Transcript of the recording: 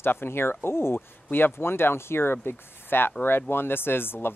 Stuff in here. Oh, we have one down here, a big fat red one. This is